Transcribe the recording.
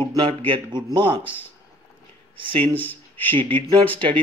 Could not get good marks. Since she did not study.